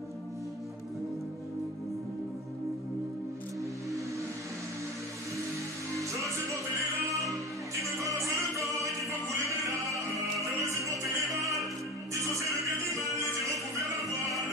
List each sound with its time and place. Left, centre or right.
7.7 s music: right